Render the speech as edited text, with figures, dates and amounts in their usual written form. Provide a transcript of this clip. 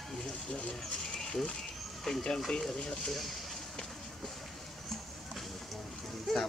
នេះអត់ទិញចឹងពីនេះអត់ទឿ។